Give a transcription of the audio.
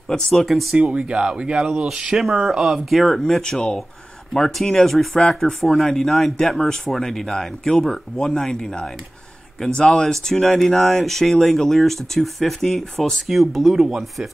Let's look and see what we got. We got a little shimmer of Garrett Mitchell. Martinez Refractor 499, Detmers 499, Gilbert 199, Gonzalez 299, Shea Langeliers to 250, Foscue blue to 150.